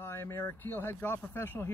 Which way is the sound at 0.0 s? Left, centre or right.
Left.